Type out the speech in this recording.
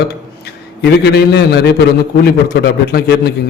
இதுக்கிடையில் நிறைய பேர் வந்து கூலி படத்தோட அப்டேட்லாம் கேட்டுருக்கீங்க.